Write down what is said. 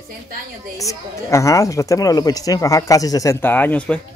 60 años de ir con él. Ajá, restémoslo a los 25, ajá, casi 60 años, pues.